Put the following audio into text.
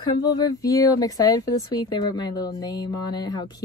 Crumbl review. I'm excited for this week. They wrote my little name on it. How cute.